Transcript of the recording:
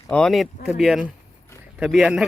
อ๋อ นี่ทะเบียน ทะเบียนนะ